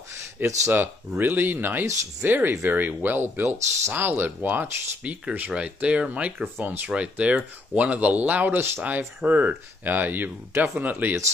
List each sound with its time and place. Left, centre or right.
0.4 s speech: right
3.4 s speech: right
6.9 s speech: centre